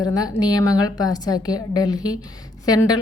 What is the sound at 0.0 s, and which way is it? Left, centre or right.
A woman's voice, centre.